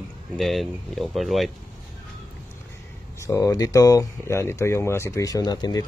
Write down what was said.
Then yung pearl white. So dito, yan, ito yung mga situation natin dito.